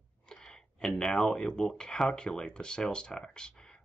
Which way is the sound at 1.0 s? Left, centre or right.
Centre.